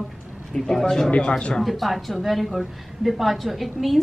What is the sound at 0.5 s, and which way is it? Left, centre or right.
Speech, centre.